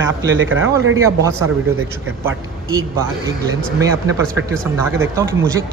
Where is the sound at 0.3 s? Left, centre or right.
Right.